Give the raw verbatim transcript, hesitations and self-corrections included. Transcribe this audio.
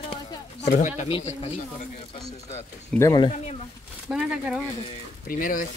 cincuenta mil pescaditos. Démosle. Van a sacar hojas. Primero es.